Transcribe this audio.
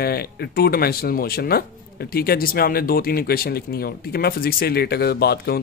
Two dimensional motion ना, ठीक है, जिसमें आपने दो तीन इक्वेशन लिखनी हो, ठीक है। मैं फिजिक्स से रिलेटेड अगर बात करूँ।